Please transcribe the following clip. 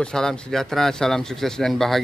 Salam sejahtera, salam sukses dan bahagia.